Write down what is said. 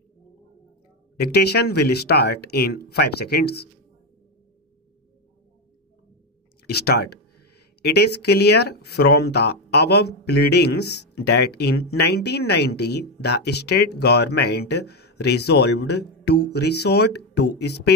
Dictation will start in 5 seconds. Start. It is clear from the above pleadings that in 1990 the state government resolved to resort to